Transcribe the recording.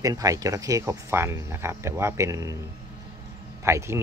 เป็นไผ่จระเข้ขบฟันนะครับ แต่ว่าเป็น ไผ่ที่